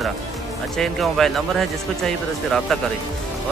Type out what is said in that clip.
अच्छा, इनका mobile number है, जिसको चाहिए फिर उस पर राब्ता करें।